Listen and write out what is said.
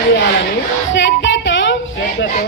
శ్రద్ధతో.